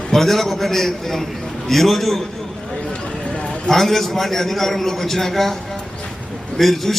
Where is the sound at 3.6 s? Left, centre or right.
Centre.